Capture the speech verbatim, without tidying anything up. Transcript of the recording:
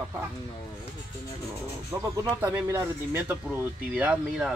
Papá. No, eso tiene razón. No, no, porque uno también mira rendimiento, productividad, mira.